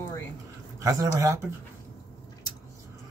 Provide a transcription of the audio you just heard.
Has it ever happened?